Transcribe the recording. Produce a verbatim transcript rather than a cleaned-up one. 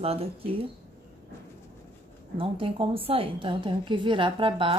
Lado aqui não tem como sair, então eu tenho que virar pra baixo.